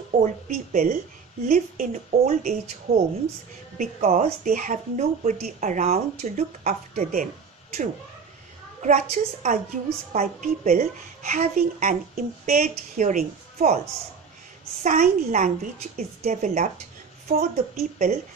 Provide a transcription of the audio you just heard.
Old people live in old age homes because they have nobody around to look after them. True. Crutches are used by people having an impaired hearing. False. Sign language is developed for the people